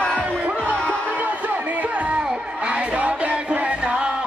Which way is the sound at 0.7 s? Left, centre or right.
Left.